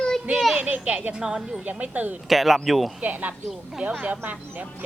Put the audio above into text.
นี่นี่นี่แกะยังนอนอยู่ยังไม่ตื่น แกะหลับอยู่ แกะหลับอยู่ เดี๋ยวเดี๋ยวมาเดี๋ยว